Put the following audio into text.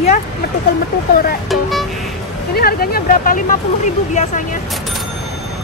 Dia metukul-metukul rek tuh. Ini harganya berapa? 50.000 biasanya.